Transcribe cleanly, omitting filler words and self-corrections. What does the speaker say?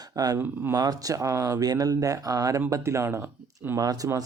March വേനലിന്റെ ആരംഭത്തിലാണ്, March മാസം.